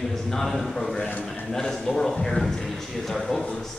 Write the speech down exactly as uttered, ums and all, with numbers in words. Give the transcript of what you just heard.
Is not in the program, and that is Laurel Harrington, and she is our vocalist.